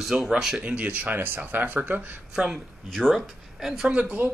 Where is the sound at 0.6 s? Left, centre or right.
Right.